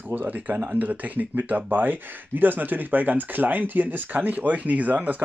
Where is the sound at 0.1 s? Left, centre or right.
Right.